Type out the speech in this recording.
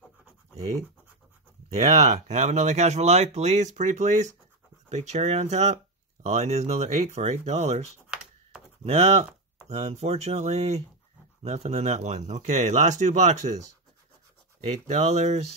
8. Yeah, can I have another Cash for Life, please? Pretty please? Big cherry on top. All I need is another 8 for $8. No, unfortunately, nothing in that one. Okay, last two boxes. $8.